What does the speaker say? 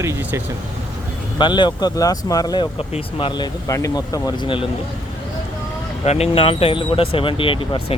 Registration. బండ్లే ఒక్క glass మారలే, ఒక్క piece మారలేదు. బండి మొత్తం ఒరిజినల్ ఉంది. రన్నింగ్ నాలుగు టైర్లు కూడా 70-80%.